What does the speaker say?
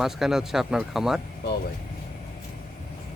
মাঝখানে হচ্ছে আপনার খামার। ও ভাই।